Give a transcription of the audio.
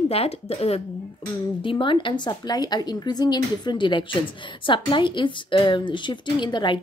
That the demand and supply are increasing in different directions. Supply is shifting in the right.